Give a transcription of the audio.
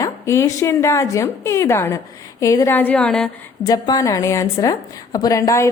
Asian രാജ്യം ഏതാണ്? ഏത് രാജ്യമാണ്? ജപ്പാനാണ് ആൻസർ. അപ്പോൾ